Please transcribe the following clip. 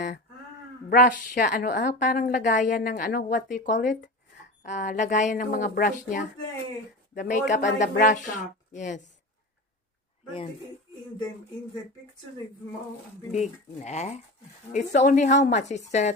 Brush siya, ano, parang lagayan ng, ano, what do you call it? Lagayan ng mga brush niya. The makeup and the brush. Makeup. Yes. But Yan. In the picture is more big. Big. Nah. It's only how much? It's